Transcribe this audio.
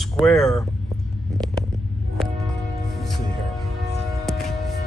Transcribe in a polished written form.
Square. Let's see here.